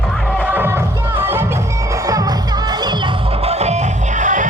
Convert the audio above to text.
ముత్యాల బిందె.